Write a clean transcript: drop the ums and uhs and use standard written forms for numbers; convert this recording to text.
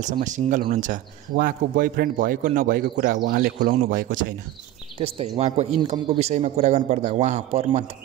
हालसम्म सिङ्गल हुनुहुन्छ। उहाँको बोयफ्रेन्ड भएको नभएको कुरा उहाँले खुलाउनु भएको छैन। त्यस्तै उहाँको इन्कमको विषयमा कुरा गर्नुपर्दा उहाँ पर मन्थ।